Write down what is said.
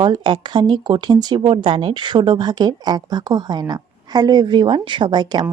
একখানি কঠিন চীবর দানের 16 ভাগের এক ভাগও হয় না। হ্যালো এভরিওয়ান, সবাই কেমন?